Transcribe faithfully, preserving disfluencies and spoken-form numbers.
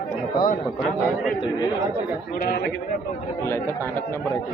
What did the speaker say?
వనపర్తి పక్కన తాడిపర్తి విలేజ్. వీళ్ళైతే contact number అయితే.